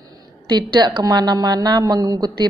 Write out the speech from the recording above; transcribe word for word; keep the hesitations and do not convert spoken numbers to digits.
Tidak kemana-mana mengikuti.